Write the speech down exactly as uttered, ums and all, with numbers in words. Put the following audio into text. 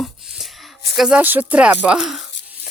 Сказав, що треба.